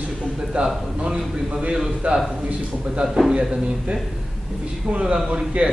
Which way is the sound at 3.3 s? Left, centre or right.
Right.